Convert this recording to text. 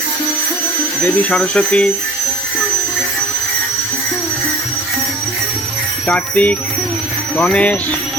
Devi Saraswati, Kartik, Ganesh.